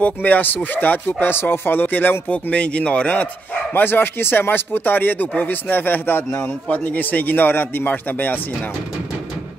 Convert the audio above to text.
Pouco meio assustado, que o pessoal falou que ele é um pouco meio ignorante, mas eu acho que isso é mais putaria do povo, isso não é verdade não, não pode ninguém ser ignorante demais também assim não.